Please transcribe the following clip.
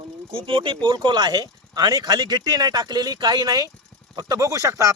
खूप मोठी पोलखोल आहे आणि खाली गिट्टी नाही टाकलेली, काही नाही, फक्त बघू शकता.